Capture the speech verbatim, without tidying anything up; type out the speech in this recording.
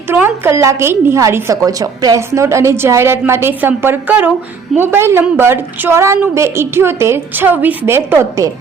ત્રણ કલાકે નિહાળી શકો છો. પ્રેસ not અને જાહેરાત માટે સંપર્ક કરો મોબાઈલ નંબર ચોરાણું બે ઇઠ્યોતેર છવ્વીસ બે તોતેર.